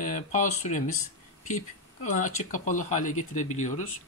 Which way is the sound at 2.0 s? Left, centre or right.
Left.